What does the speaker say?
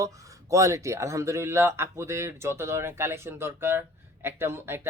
Quality. আলহামদুলিল্লাহ, আপুদের যত ধরনের কালেকশন দরকার, একটা একটা।